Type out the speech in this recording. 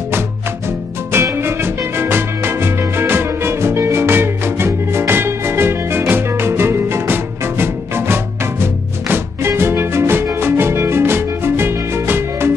(no speech)